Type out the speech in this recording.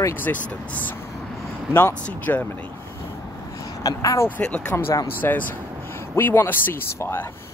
Existence, Nazi Germany. And Adolf Hitler comes out and says, we want a ceasefire.